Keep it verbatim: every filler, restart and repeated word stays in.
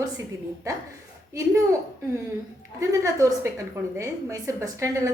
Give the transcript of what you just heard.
ತೋರಿಸಿದ್ದೀನಿ ಅಂತ. ಇನ್ನು ಮ್, ಇದನ್ನೆಲ್ಲ ತೋರಿಸ್ಬೇಕು ಅಂದ್ಕೊಂಡಿದ್ದೆ. ಮೈಸೂರು ಬಸ್ ಸ್ಟ್ಯಾಂಡೆಲ್ಲ.